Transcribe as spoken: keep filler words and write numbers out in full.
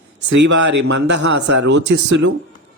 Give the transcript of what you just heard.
శ్రీవారి మందహాస రోచిస్సులు.